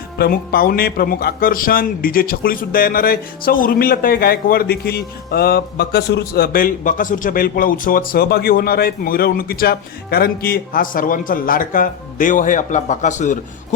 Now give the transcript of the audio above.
प्रमुख पाहुणे, प्रमुख आकर्षण डीजे छकुळी सुद्धा येणार आहे. सौ उर्मिलाताई गायकवाड देखील बकासूरच्या बैलपोळा उत्सवात सहभागी होणार आहेत मिरवणुकीच्या, कारण की हा सर्वांचा लाडका देव आहे आपला बकासूर. खूप.